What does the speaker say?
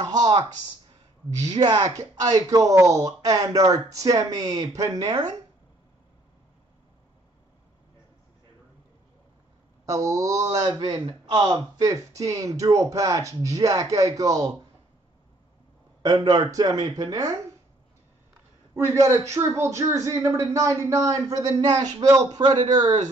Hawks, Jack Eichel and Artemi Panarin. 11 of 15 dual patch, Jack Eichel and Artemi Panarin. We've got a triple jersey number to 99 for the Nashville Predators,